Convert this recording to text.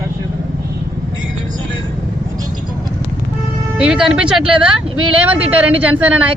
ఇవి కనిపించట్లేదా? వీళ్ళేమని తిట్టారండి జనసేన నాయకులు?